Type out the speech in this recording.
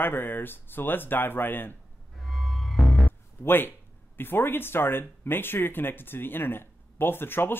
Driver errors, so let's dive right in. Wait, before we get started, make sure you're connected to the internet. Both the